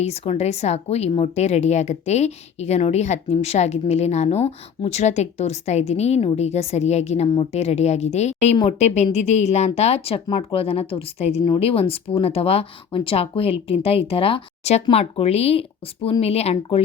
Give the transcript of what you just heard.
ಬೇಯಿಸ್ಕೊಂಡ್ರೆ ಸಾಕು, ಈ ಮೊಟ್ಟೆ ರೆಡಿ ಆಗುತ್ತೆ. ಈಗ ನೋಡಿ, 10 ನಿಮಿಷ ಆಗಿದ್ಮೇಲೆ ನಾನು ಮುಚ್ಚಳ ತೆಗೆದು ತೋರಿಸ್ತಾ ಇದ್ದೀನಿ. ನೋಡಿ, ಈಗ ಸರಿಯಾಗಿ ನಮ್ಮ ಮೊಟ್ಟೆ ರೆಡಿಯಾಗಿದೆ. ಈ ಮೊಟ್ಟೆ ಬೆಂದಿದೆ ಇಲ್ಲ ಅಂತ ಚೆಕ್ ಮಾಡ್ಕೊಳ್ಳೋದನ್ನು ತೋರಿಸ್ತಾ ಇದ್ದೀನಿ. ನೋಡಿ, ಒಂದು ಸ್ಪೂನ್ ಅಥವಾ ಒಂದು ಚಾಕು ಹೆಲ್ಪ್ನಿಂದ ಈ ಥರ ಚೆಕ್ ಮಾಡ್ಕೊಳ್ಳಿ. ಸ್ಪೂನ್ ಮೇಲೆ ಅಂಟ್ಕೊಳ್ಳಿ.